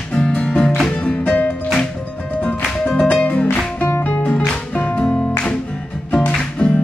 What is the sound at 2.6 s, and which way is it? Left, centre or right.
Music, left.